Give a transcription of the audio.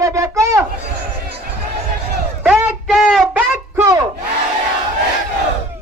ಬೇಕು, ಬೇಕೇ ಬೇಕು.